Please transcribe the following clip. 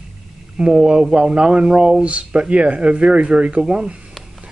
More well-known roles, but yeah, a very, very good one.